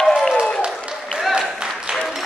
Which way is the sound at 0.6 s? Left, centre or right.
Right.